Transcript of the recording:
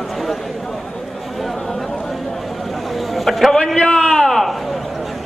58۔